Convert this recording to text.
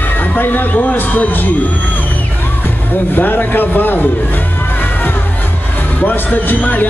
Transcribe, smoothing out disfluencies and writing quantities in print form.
A Tainá gosta de andar a cavalo, gosta de malhar.